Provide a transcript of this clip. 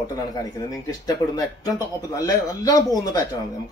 Cotton ആണ് കാണിക്കുന്നത്. നിങ്ങൾക്ക് ഇഷ്ടപ്പെടുന്ന ഏറ്റവും ടോപ്പ് നല്ല നല്ലോണം പോകുന്ന പാറ്റേൺ ആണ്. നമുക്ക്.